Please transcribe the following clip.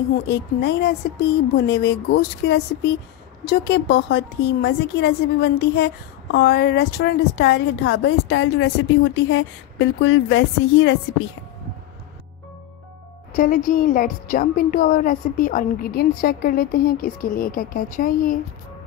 हूँ एक नई रेसिपी, भुने हुए गोश्त की रेसिपी, जो कि बहुत ही मज़े की रेसिपी बनती है और रेस्टोरेंट स्टाइल या ढाबा स्टाइल जो रेसिपी होती है बिल्कुल वैसी ही रेसिपी है। चलो जी, let's jump into our recipe और इंग्रेडिएंट्स चेक कर लेते हैं कि इसके लिए क्या क्या चाहिए।